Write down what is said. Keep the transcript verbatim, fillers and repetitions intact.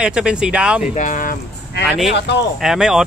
จะเป็นสีดำ สีดำ อันนี้ ออโต้ แอร์ไม่ออ